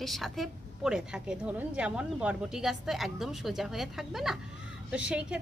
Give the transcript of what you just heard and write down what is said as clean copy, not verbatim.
সাথে পড়ে থাকে। ধরুন যেমন বরবটি গাছ তো একদম সোজা হয়ে থাকবে না, তো সেই ক্ষেত্রে।